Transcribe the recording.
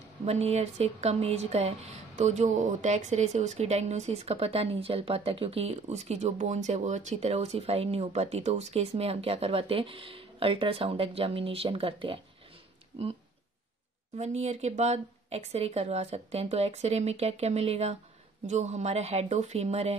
1 year से कम as का है तो जो होता है एक्सरे से उसकी डायग्नोसिस का पता नहीं चल पाता, क्योंकि उसकी जो बोन्स है वो अच्छी तरह ओसिफाई नहीं हो पाती। तो उस केस में हम क्या करवाते हैं, अल्ट्रासाउंड एग्जामिनेशन करते हैं। 1 ईयर के बाद एक्सरे करवा सकते हैं। तो एक्सरे में क्या क्या मिलेगा, जो हमारा head of femur है।